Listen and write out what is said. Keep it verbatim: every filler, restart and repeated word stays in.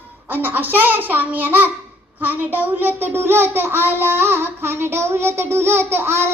अन अशा या शामियानात खान डौलत डुलत आला, खान डौलत डुलत आला.